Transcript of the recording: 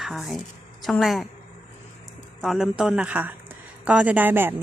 ท้ายช่องแรก ตอนเริ่มต้นนะคะ ก็จะได้แบบ